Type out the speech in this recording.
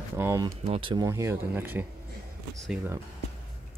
Not two more here, I didn't actually see that.